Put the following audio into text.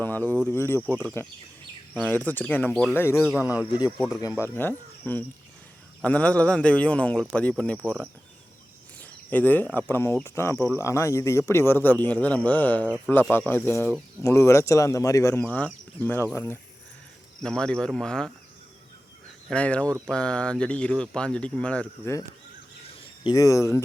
நாள் ஒரு வீடியோ போட்டிருக்கேன், எடுத்து வச்சுருக்கேன், இன்னும் போடல. 20 நாள் வீடியோ போட்டிருக்கேன் பாருங்கள். அந்த நேரத்தில் தான் இந்த வீடியோ நான் உங்களுக்கு பதிவு பண்ணி போடுறேன். இது அப்போ நம்ம விட்டுட்டோம். அப்போ ஆனால் இது எப்படி வருது அப்படிங்கிறத நம்ம ஃபுல்லாக பார்க்கணும். இது முழு விளைச்சலாக அந்த மாதிரி வருமா? மேலே பாருங்கள், இந்த மாதிரி வருமா? ஏன்னா இதெல்லாம் ஒரு 5 அடி 20 5 அடிக்கு மேலே இருக்குது. இது 2.